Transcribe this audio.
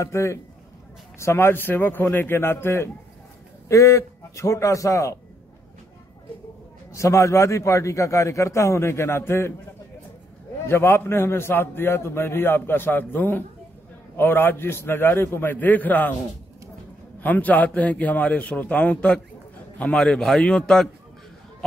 नाते, समाज सेवक होने के नाते, एक छोटा सा समाजवादी पार्टी का कार्यकर्ता होने के नाते, जब आपने हमें साथ दिया तो मैं भी आपका साथ दूं। और आज जिस नज़ारे को मैं देख रहा हूं, हम चाहते हैं कि हमारे श्रोताओं तक, हमारे भाइयों तक।